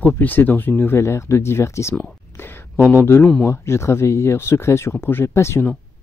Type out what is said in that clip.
Propulsé dans une nouvelle ère de divertissement. Pendant de longs mois, j'ai travaillé en secret sur un projet passionnant.